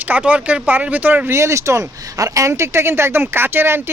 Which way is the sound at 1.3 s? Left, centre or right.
Right.